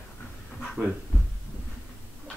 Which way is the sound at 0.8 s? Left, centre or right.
Right.